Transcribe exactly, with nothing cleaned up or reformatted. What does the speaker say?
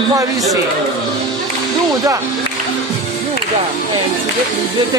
Qua vi si. Nu da. Nu da. Eh, si.